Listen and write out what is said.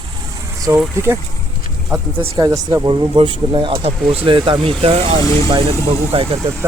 So ठीक आहे, आता तुमच्याशी काय जास्त काय बोलू शकत नाही. आता पोहोचलो आहेत आम्ही इथं आणि बाईला ते बघू काय करतात.